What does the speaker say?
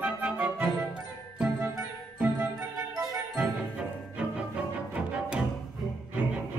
(no speech)